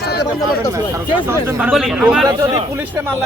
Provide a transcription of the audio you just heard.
বলি, আমার যদি পুলিশে মারলা।